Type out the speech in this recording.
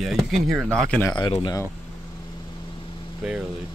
Yeah, you can hear it knocking at idle now. Barely.